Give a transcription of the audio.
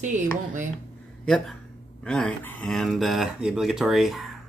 See, won't we? Yep. All right, and the obligatory.